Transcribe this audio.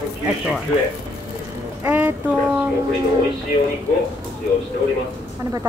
Eto. Eto. Ano ba?